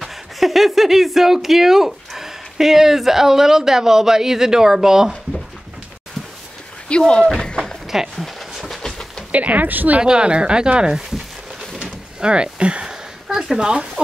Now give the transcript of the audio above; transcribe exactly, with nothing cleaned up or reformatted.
Isn't he so cute? He is a little devil, but he's adorable. You hold her. Okay. It actually I got her. I got her. All right. First of all.